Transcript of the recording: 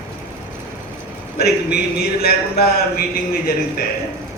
మరి మీరు లేకుండా మీటింగ్ జరిగితే.